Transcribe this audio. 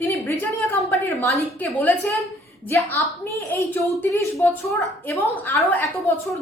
তিনি ব্রিটানিয়া কোম্পানির মালিককে বলেছেন যে আপনি এই 34 বছর এবং আরো এত বছর